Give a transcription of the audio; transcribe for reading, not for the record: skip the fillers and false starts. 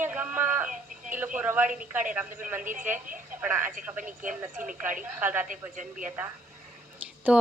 ગામમાં એ લોકો રવાડી નીકાળે, રામદેવપીર મંદિર છે, પણ આજે ખબર નહીં કેમ નથી નીકાળી. કાલ રાતે ભજન બી હતા. તો.